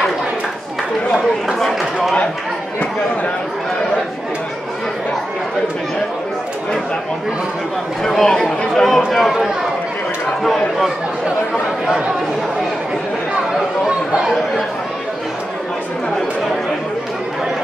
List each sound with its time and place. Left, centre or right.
1.1 s chatter: centre
8.0 s speech: centre
9.1 s speech: centre
13.8 s chatter: centre